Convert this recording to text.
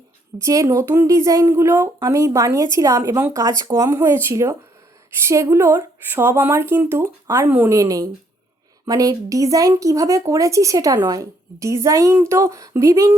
যে নতুন ডিজাইনগুলো আমি বানিয়েছিলাম এবং কাজ কম হয়েছিল, সেগুলোর সব আমার কিন্তু আর মনে নেই। মানে ডিজাইন কীভাবে করেছি সেটা নয়, ডিজাইন তো বিভিন্ন।